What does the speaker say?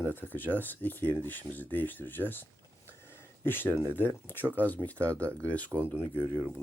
Takacağız. İki yeni dişimizi değiştireceğiz. Dişlerine de çok az miktarda gres konduğunu görüyorum.